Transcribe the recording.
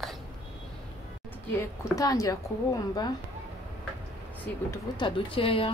Tugiye gutangira kubumba, siga utuvuta dukeya.